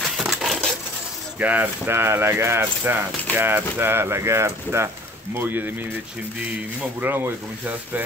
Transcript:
Scarta la carta, scarta la carta, moglie dei mille accendini, ma pure la moglie comincia a spendere.